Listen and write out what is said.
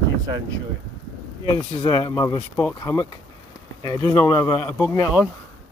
Inside and show you. Yeah, this is my Bespaq hammock. It does not have a bug net on.